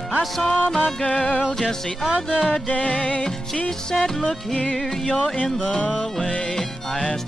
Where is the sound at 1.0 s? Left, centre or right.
Left.